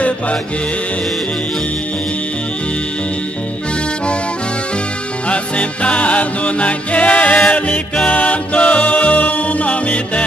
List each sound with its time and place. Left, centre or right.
5.3 s music: left